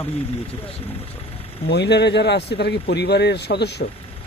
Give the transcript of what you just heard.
নামিয়ে দিয়েছে পশ্চিমবঙ্গ সরকার। মহিলারা যারা আসছে তারা কি পরিবারের সদস্য?